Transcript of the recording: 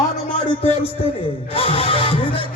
ನಾನು ಮಾಡಿ ತೋರಿಸ್ತೇನೆ. ಇದಕ್ಕೆ.